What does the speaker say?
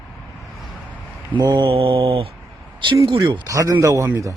뭐 침구류 다 된다고 합니다.